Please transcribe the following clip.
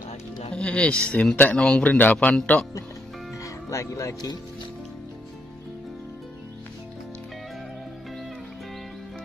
Wis entek nang perindapan tok. Lagi-lagi.